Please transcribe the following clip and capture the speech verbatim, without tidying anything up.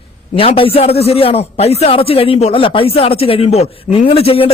ഞാൻ പൈസ അടച്ചത് ശരിയാണോ? പൈസ അടച്ചു കഴിയുമ്പോൾ, അല്ല, പൈസ അടച്ചു കഴിയുമ്പോൾ നിങ്ങൾ ചെയ്യേണ്ട.